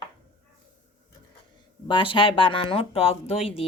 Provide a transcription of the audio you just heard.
বাসায় বানানো টক দই দিয়ে।